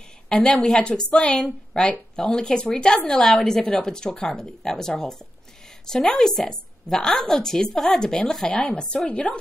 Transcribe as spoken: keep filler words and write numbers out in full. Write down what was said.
And then we had to explain, right, the only case where he doesn't allow it is if it opens to a Karmelit. That was our whole thing. So now he says, Va'at lo tizbara deben l'chayayim asur. You don't